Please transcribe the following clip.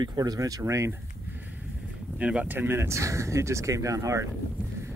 3/4 of an inch of rain in about 10 minutes. It just came down hard.